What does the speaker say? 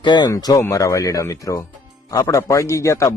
કેમ છો મારા વાલીડા મિત્રો? આપણે પગી ગયા તા.